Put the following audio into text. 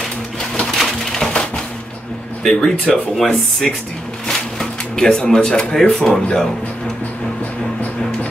They retail for $160. Guess how much I paid for them though?